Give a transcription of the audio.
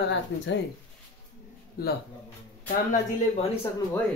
राखिदिन्छ है। ल, कामनाजीले भनिसक्नुभयो।